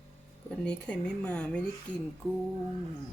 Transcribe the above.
วันนี้ใครไม่มาไม่ได้กินกุ้ง